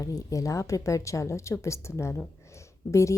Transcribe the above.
ఎలా ప్రిపేర్ చేయాలో చూపిస్తున్నాను.